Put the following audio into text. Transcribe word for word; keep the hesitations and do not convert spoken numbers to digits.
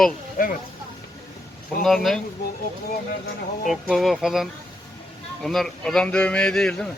Evet. Bunlar ne? Bol, oklava, merdane, hava. Oklava falan. Bunlar adam dövmeye değil, değil mi?